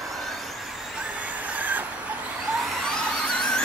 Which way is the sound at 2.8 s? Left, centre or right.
Centre.